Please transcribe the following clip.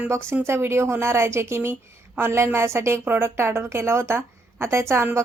अनबॉक्सिंगचा video होणार आहे, जे की मी ऑनलाईन माझ्यासाठी एक प्रॉडक्ट ऑर्डर केला होता. आता याचा अनबॉक्सिंग.